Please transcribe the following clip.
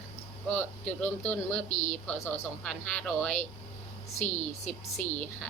ก็จุดเริ่มต้นเมื่อปีพศ 2544 ค่ะ